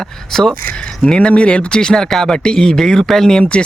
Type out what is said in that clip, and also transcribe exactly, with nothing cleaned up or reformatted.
So నిన్న మీరు help చేసినారు కాబట్టి ఈ వెయ్యి రూపాయలని ఏం చేస్తాను.